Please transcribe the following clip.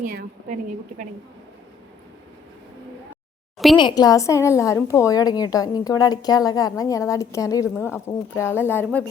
പിണങ്ങി കുട്ടി പിണങ്ങി. പിന്നെ ക്ലാസ് കഴിഞ്ഞ് എല്ലാവരും പോയി തുടങ്ങി കേട്ടോ. എനിക്കിവിടെ അടിക്കാനുള്ള കാരണം ഞാനത് അടിക്കാനിരുന്നു. അപ്പോൾ മൂപ്പരാളെല്ലാവരും പോയി.